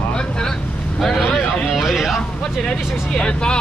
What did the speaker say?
五个尔，五个尔。我一个你收死的。